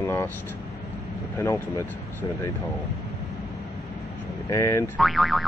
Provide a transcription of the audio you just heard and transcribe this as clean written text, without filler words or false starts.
Last, the penultimate 17th hole. And.